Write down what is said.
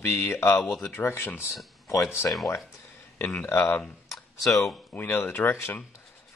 Be, will the directions point the same way? And so we know the direction.